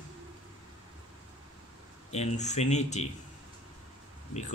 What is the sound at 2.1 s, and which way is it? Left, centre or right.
Speech, centre.